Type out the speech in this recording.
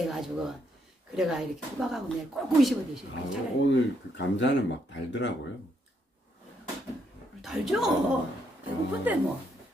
해가지고 그래가 이렇게 호박하고 내일 꼭꼭 씹어 드셔. 아, 오늘 그 감자는 막 달더라고요. 달죠. 배고픈데 뭐.